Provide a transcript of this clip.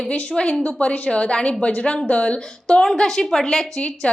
विश्व हिंदू परिषद आणि बजरंग दल तोंडघशी पडल्याची.